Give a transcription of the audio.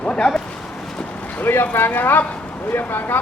หัวแถว มืออย่าแฝงนะครับมืออย่าแฝงครับ